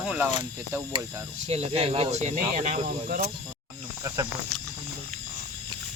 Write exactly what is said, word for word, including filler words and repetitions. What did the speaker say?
શું લાવવાનું છે તો બોલ તારું. છેલ્લે કાંઈ વધશે નહીં, અને આમ આમ કરો.